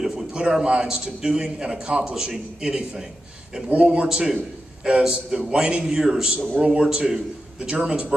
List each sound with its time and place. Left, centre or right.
0.0 s a man's voice: centre
6.3 s a man's voice: right